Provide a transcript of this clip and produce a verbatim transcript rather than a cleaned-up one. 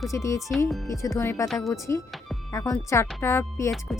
কুচি দিয়েছি, কিছু ধনে পাতা কুচি, এখন চারটা পেঁয়াজ কুচি।